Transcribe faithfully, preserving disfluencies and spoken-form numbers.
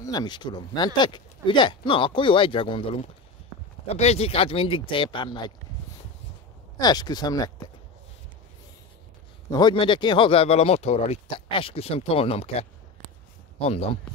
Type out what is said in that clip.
Nem is tudom. Mentek? Ugye? Na, akkor jó, egyre gondolunk. A Pécik hát mindig szépen megy. Esküszöm nektek. Na, hogy megyek én haza ezzel a motorral itt? Esküszöm, tolnom kell. Mondom.